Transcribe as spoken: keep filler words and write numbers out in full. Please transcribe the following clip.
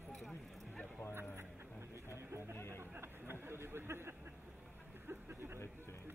Il a pas un, un, un, un nez.